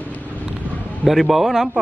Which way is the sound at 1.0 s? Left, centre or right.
Centre.